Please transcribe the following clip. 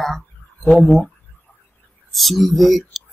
Como sigue.